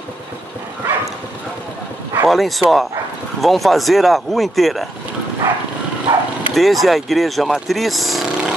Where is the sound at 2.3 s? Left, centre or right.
Centre.